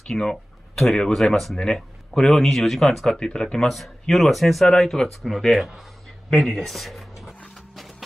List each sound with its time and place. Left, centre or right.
0.0 s speech: centre
6.4 s writing: centre